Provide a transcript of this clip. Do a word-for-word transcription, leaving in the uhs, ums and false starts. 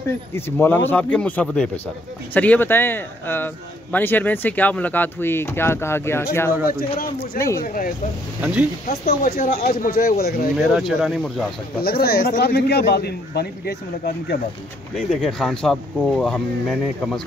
इस मौलाना साहब के मुसवदे पे सर। सर ये बताएं, बानी चेयरमैन से क्या मुलाकात हुई, क्या कहा गया, क्या नहीं? हाँ जी, हंसता हुआ चेहरा आज मुरझाया हुआ लग रहा है। मेरा चेहरा नहीं मुरझा सकता। लग रहा है। मुलाकात में क्या बात हुई, बानी P T I से मुलाकात में क्या बात हुई? नहीं देखें, खान साहब को हम मैंने कम अज़।